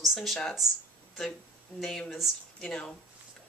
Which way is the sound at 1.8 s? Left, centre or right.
Centre.